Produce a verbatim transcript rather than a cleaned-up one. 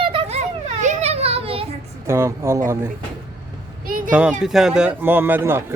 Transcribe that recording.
Benim abi. Tamam, al abi. Tamam, bir tane de Muhammed'in hakkı.